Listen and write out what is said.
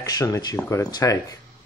Action that you've got to take.